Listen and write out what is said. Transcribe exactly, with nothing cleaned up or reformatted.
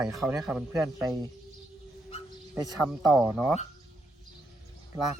เขาเนี่ยค่ะเพื่อนๆไป ไปชำต่อเนาะ ราก